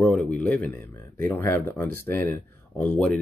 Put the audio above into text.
World that we living in, man. They don't have the understanding on what it